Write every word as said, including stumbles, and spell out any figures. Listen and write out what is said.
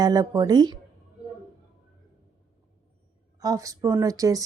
పొడి, half spoon వచ్చేసి.